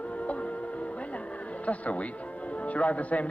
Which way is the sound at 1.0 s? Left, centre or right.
Left.